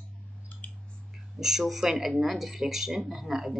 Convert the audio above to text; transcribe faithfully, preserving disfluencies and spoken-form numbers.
نشوف وين عندنا deflection. هنا عندنا.